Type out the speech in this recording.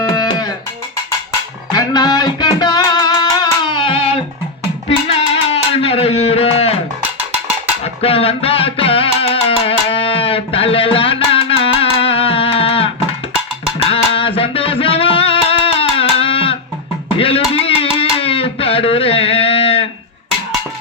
கண்ணால் கண்டால் பின்னால் மறைகிற, பக்கம் வந்தாக்கா தலையெல்லாம் நானா. நான் சந்தோஷமா எழுதி பாடுறேன்.